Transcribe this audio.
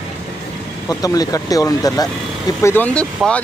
கொத்தமல்லி கட்டு எவ்வளோன்னு தெரில. இப்போ இது வந்து பாதி.